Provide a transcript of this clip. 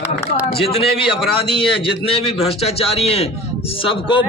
जितने भी अपराधी हैं, जितने भी भ्रष्टाचारी हैं, सबको।